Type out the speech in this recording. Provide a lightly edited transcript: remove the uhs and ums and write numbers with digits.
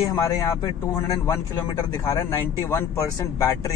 हमारे यहाँ पे 201 किलोमीटर दिखा रहा है, 91% बैटरी।